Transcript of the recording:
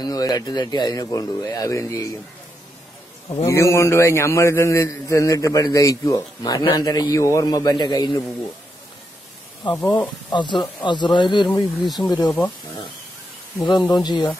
തട്ടി തട്ടി അതിനെ കൊണ്ടുപോയി അവരെന്ത് ചെയ്യും? ഇതും കൊണ്ടുപോയി നമ്മൾ തിന്നിട്ട് ഇവിടെ ദഹിക്കുവോ? മരണാന്തരം ഈ ഓർമ്മ ബന്റെ കയ്യിൽ നിന്ന് പോവോ? അപ്പോ അസ്രായേൽ വരുമ്പോ ഇബ്ലീസും വരുമോ? അപ്പൊ എന്നിട്ട് എന്തോ ചെയ്യാ?